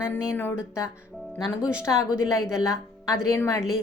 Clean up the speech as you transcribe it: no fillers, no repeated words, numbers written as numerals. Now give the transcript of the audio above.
ನನ್ನೇ ನೋಡುತ್ತಾ, ನನಗೂ ಇಷ್ಟ ಆಗೋದಿಲ್ಲ ಇದೆಲ್ಲ, ಆದ್ರೆ ಏನು ಮಾಡಲಿ?